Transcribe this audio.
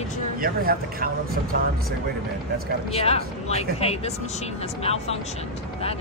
You ever have to count them sometimes and say, wait a minute, that's got to be six. Yeah, like, hey, this machine has malfunctioned. That